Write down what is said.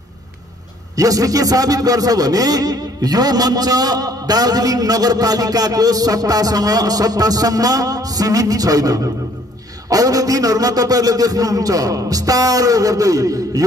यसले के साबित गर्छ भने यो मञ्च दार्जिलिङ नगरपालिकाको सत्तासम्म सीमित छैन। आउने दिनहरूमा तपाईहरुले देख्नुहुन्छ बिस्तारो गर्दै।